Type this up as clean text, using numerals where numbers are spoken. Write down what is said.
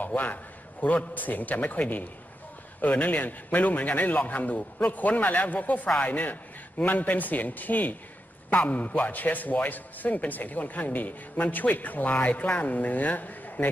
บอกว่าครูโรจน์เสียงจะไม่ค่อยดี เออนักเรียนไม่รู้เหมือนกันให้ลองทำดูรถค้นมาแล้ว vocal fry เนี่ยมันเป็นเสียงที่ต่ำกว่า chest voice ซึ่งเป็นเสียงที่ค่อนข้างดี มันช่วยคลายกล้ามเนื้อใน